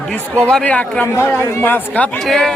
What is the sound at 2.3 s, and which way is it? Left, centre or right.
Speech, centre.